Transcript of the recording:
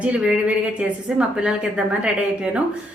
బజ్జీలు వేడివేడిగా చేసేసి మా పిల్లలకి ఇద్దామని రెడీ అయిపోయాను.